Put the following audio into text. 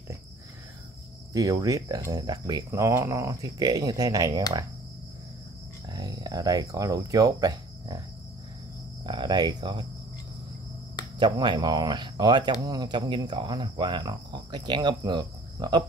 Kioritz đặc biệt nó thiết kế như thế này các bạn. Đấy, ở đây có lỗ chốt đây, ở đây có chống mài mòn nè, chống chống dính cỏ nè, và nó có cái chén úp ngược, nó úp.